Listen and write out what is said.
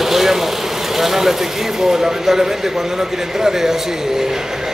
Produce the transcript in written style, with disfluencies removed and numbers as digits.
Podíamos ganarle a este equipo, lamentablemente cuando no quiere entrar es así.